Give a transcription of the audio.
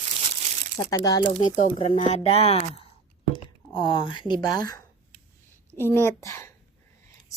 Sa Tagalog nito, granada. Oh, di ba? Init.